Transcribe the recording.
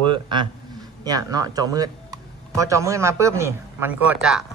อ่ะ เนี่ยเนาะ จอมืด พอจอมืดมาปุ๊บนี่ มันก็จะ